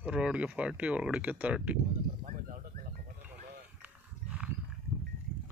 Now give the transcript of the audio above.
ರೋಡ್ಗೆ 40, ಒಳಗಡೆಗೆ 30.